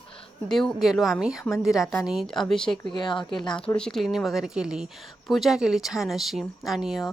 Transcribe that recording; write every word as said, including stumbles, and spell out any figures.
देव गेलो आम्ही मंदिरात आणि अभिषेक केला, थोडीशी क्लिनिंग वगैरे केली, पूजा केली छान अशी. आणि.